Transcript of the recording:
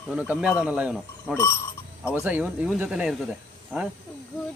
ಇವನು ಕಮ್ಮಿ ಆದವನಲ್ಲ ಇವನು. ನೋಡಿ, ಆ ಹೊಸ ಇವನ್ ಜೊತೆನೇ ಇರ್ತದೆ. ಹಾಂ.